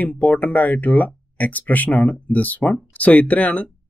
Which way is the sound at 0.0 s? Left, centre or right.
Left.